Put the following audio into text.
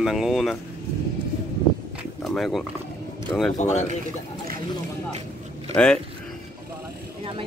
Andan una. También con el suelo.